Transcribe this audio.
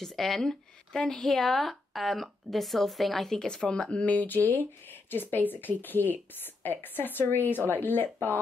In. Then here, this little thing, I think it's from Muji, just basically keeps accessories or like lip balm.